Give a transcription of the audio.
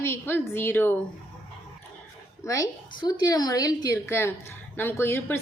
Equal 0 வை சூத்திர முறையில் தீர்க்க. நமக்கு இருபடி.